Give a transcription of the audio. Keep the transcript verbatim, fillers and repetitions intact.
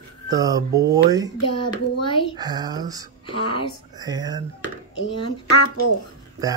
The boy The boy has has an an apple.